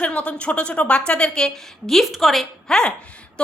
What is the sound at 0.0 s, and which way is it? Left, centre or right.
A woman's voice, left.